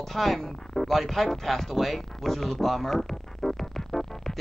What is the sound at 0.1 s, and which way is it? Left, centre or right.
Speech, centre.